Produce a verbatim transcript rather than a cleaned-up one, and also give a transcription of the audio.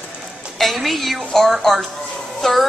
Amy, you are our third.